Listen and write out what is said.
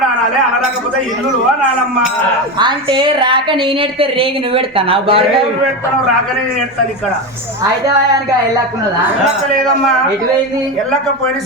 అనాలి, అనలేకపోతే ఇల్లులు అనాలమ్మా. అంటే రాక నేనెడితే రేగి నువ్వు పెడతానా? బాగా పెడతాను, రాకనే నేను పెడతాను ఇక్కడ. అయితే వాయానిక ఎల్లక్కున్నదా? ఎల్లక్క లేదమ్మా. ఎటువైంది? ఎల్లకపోయిన.